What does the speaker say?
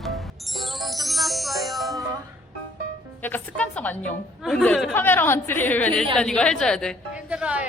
여러분, 끝났어요. 약간 습관성 안녕. 뭔지 알지? 카메라만 들이면 일단 이거 해줘야 돼. 힘들어요.